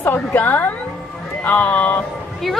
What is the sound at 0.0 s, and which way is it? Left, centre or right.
A woman's voice, left.